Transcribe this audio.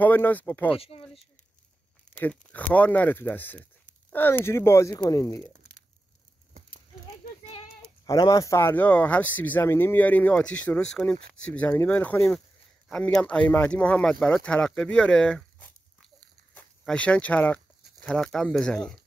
پا بنداز با پات که خار نره تو دستت. همینجوری بازی کنین دیگه. حالا من فردا هم سیب زمینی میاریم، یه آتیش درست کنیم سیب زمینی بخوریم، هم می‌گم امیر مهدی محمد برات ترقه بیاره، قشنگ ترقم بزنی.